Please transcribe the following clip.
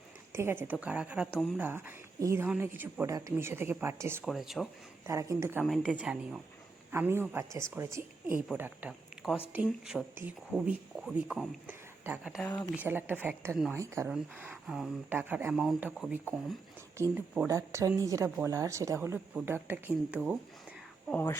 ঠিক আছে? তো কারা কারা তোমরা এই ধরনের কিছু প্রোডাক্ট মিশো থেকে পারচেস করেছো, তারা কিন্তু কমেন্টে জানিও। আমিও পারচেস করেছি এই প্রোডাক্টটা। কস্টিং সত্যি খুবই খুবই কম। টাকাটা বিশাল একটা ফ্যাক্টর নয়, কারণ টাকার অ্যামাউন্টটা খুবই কম। কিন্তু প্রোডাক্টটা নিয়ে যেটা বলার সেটা হলো, প্রোডাক্টটা কিন্তু।